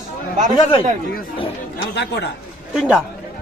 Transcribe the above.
ঠিক আছে, তিনটা।